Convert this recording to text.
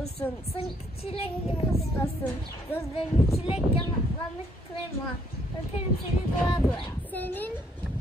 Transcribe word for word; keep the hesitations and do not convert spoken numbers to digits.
Sanki çilekli pastasın. Gözlerini çilek yanaklarını krema. Öperim seni doya doya. Senin.